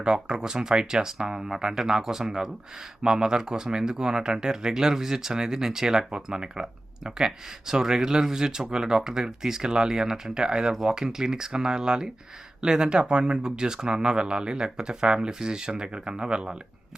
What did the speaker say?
Doctor కోసం fight చేస్తున్నాను అనమాట. అంటే నా కోసం కాదు, మా మదర్ కోసం. ఎందుకు అన్నట్టంటే రెగ్యులర్ విజిట్స్ అనేది నేను చేయలేకపోతున్నాను ఇక్కడ. Okay, so regular visits ఒకవేళ డాక్టర్ దగ్గరికి తీసుకెళ్ళాలి అన్నట్టంటే either walk-in clinics కన్నా వెళ్ళాలి, లేదంటే అపాయింట్మెంట్ బుక్ చేసుకుని అన్నా వెళ్ళాలి, లేకపోతే ఫ్యామిలీ ఫిజిషియన్ దగ్గర కన్నా వెళ్ళాలి.